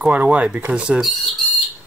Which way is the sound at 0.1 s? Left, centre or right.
Right.